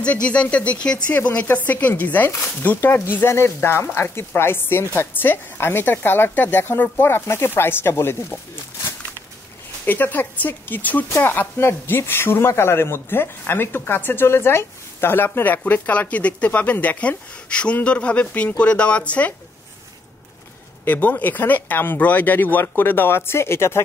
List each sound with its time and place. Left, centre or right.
0.0 s speech: centre; by 8.4 s left
9.8 s speech: left
20.8 s speech: left